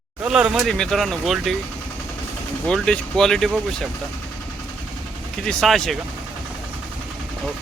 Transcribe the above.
कलरमध्ये मित्रांनो गोल्टीची क्वालिटी बघू शकता. किती, 600 का? हो.